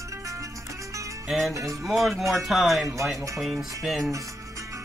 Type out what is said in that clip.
And as more and more time Lightning McQueen spins.